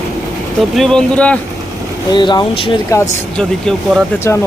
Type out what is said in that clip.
তো প্রিয় বন্ধুরা, এই রাউন্ড সিঁড়ির কাজ যদি কেউ করাতে চান।